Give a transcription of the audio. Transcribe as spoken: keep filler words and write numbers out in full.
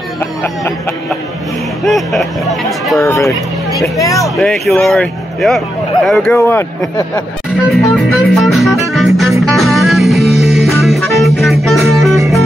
Perfect. Thank you, Bill. Thank you, Lori. Yep. Have a good one.